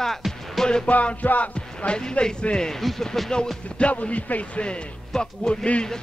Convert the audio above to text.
But the bomb drops like he lacing. Lucifer know it's the devil he facing. Fuck with me.